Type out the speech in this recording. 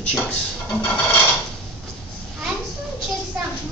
Chicks. I have some chicks at home.